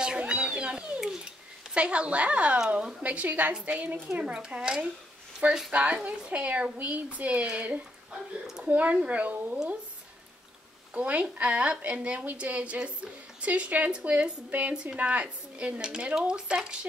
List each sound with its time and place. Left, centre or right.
0.2 s a sound: centre
1.7 s a woman's voice: right
5.7 s a woman's voice: right
11.0 s a woman's voice: right